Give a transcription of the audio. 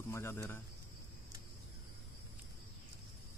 मज़ा दे रहा है।